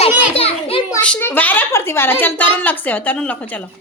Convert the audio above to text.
વારા પરથી વારા. ચાલ, તરુણ લખશે હવે. તરુણ લખો, ચલો.